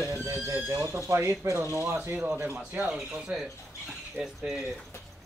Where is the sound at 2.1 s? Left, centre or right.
Centre.